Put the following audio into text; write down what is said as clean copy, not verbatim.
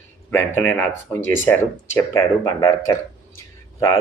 వెంటనే నాకు ఫోన్ చేశారు చెప్పాడు భండార్కర్.